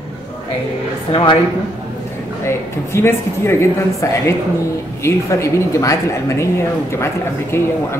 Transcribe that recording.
السلام عليكم. كان في ناس كتيرة جدا سألتني إيه الفرق بين الجامعات الألمانية والجامعات الأمريكية.